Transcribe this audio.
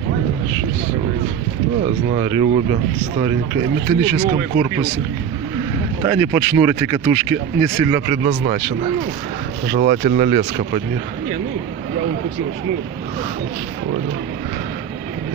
600. Да, знаю, Риоби старенькая, в металлическом корпусе. Да, они под шнур эти катушки не сильно предназначены. Желательно леска под них. Не, ну, я вон купил шнур. Понял.